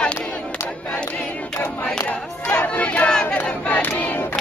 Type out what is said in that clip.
Калинка, калинка моя, в саду ягода, калинка.